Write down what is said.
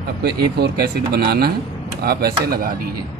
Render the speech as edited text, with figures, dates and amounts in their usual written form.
आपको A4 cassette बनाना है तो आप ऐसे लगा दीजिए।